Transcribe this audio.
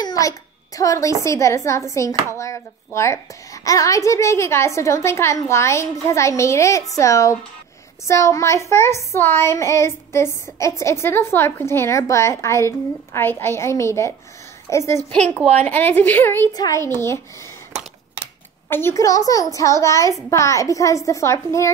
Like, totally see that it's not the same color of the Flarp. And I did make it, guys, so don't think I'm lying because I made it. So my first slime is this. It's in a Flarp container, but I made it. It's this pink one, and it's very tiny. And you could also tell, guys, because the Flarp container